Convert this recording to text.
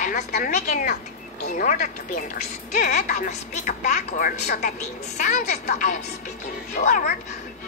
I must make a note. In order to be understood, I must speak backward so that it sounds as though I am speaking forward.